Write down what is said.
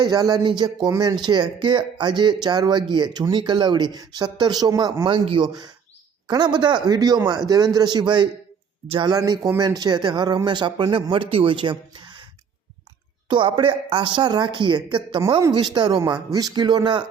ઝાલાની જે કોમેન્ટ છે કે આજે 4 વાગ્યે જૂની કલાવડી 1700માં માંગ્યો. ઘણા બધા વિડીયોમાં દેવેન્દ્રસિંહભાઈ ઝાલાની કોમેન્ટ છે તે હર હંમેશ આપણને મળતી હોય છે. તો આપણે આશા રાખીએ કે તમામ વિસ્તારોમાં 20 કિલોના.